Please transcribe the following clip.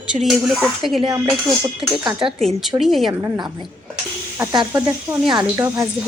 চচ্চড়ি এগুলো করতে গেলে আমরা একটু ওপর থেকে কাঁচা তেল ছড়িয়েই আমরা নামাই। আর তারপর দেখো আমি আলুটাও ভাজতে।